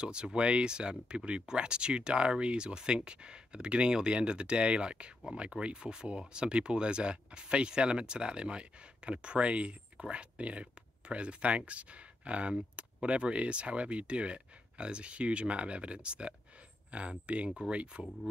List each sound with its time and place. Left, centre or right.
0.0 s speech: right